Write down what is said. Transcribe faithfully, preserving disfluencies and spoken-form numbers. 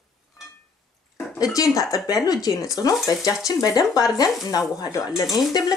እጄን ታጥቤያለሁ። እጄ ንጹህ ነው። በእጃችን በደንብ አድርገን እናዋህደዋለን። ይህን ድብልቅ።